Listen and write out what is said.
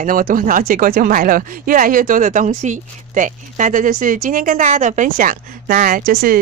那么多，然后结果就买了越来越多的东西。对，那这就是今天跟大家的分享，那就是。